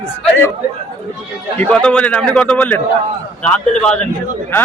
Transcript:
কি কত বললেন আপনি? কত বললেন? দাম দিলে পাওয়া যাবে। হ্যাঁ।